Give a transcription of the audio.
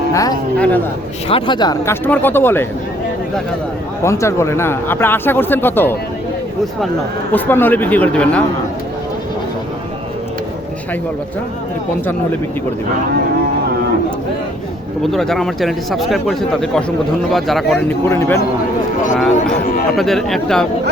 হ্যাঁ, 60,000। কাস্টমার কত বলে? 50 বলে না? আপনারা আশা করছেন কত? 55। 55 হলে বিক্রি করে দেবেন না? শাহিওয়াল বাচ্চা, তিনি 55 হলে বিক্রি করে দেবেন। তো বন্ধুরা, যারা আমার চ্যানেলটি সাবস্ক্রাইব করেছেন তাদেরকে অসংখ্য ধন্যবাদ। যারা করেননি করে নেবেন। আপনাদের একটা।